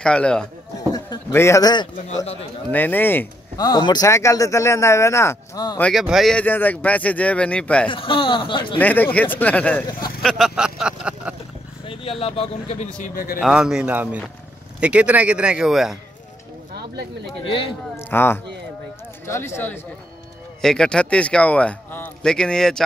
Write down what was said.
खा लो भैया दे। नहीं नहीं, वो मोटरसाइकिल दे तले आंदा है ना, वो के भाई अजे तक पैसे जेब नहीं पाए, नहीं तो खींच लेना। नहीं, अल्लाह पाक उनके भी नसीब में करे। आमीन आमीन। ये कितने कितने के हुए हैं? ये हाँ। 40-40 के। एक 38 का हुआ है। हाँ। लेकिन ये।